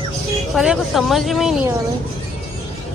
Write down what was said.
पर ये कुछ समझ में ही नहीं आ रहा।